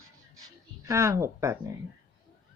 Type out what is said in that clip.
5681